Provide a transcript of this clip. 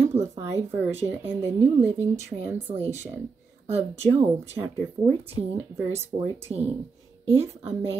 Amplified Version and the New Living Translation of Job chapter 14, verse 14. If a man